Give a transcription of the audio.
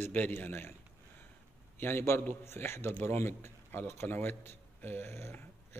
بالنسبة لي أنا يعني برضو في إحدى البرامج على القنوات.